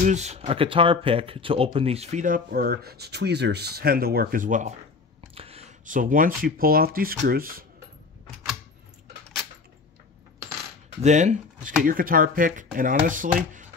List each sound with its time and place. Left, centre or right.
0.0 s speech: right
11.0 s speech: right